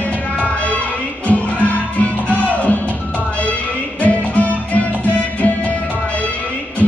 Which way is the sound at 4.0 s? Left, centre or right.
Left.